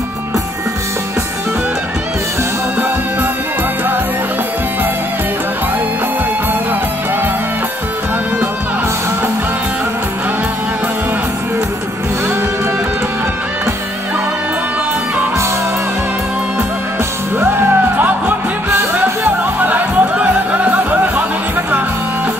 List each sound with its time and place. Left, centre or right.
17.4 s music: right